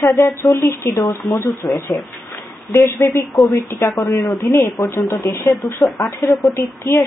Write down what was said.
হাজার 40টি ডোজ মজুত রয়েছে। দেশব্যাপী কোভিড টিকাকরণের অধীনে এ পর্যন্ত দেশে 218 কোটি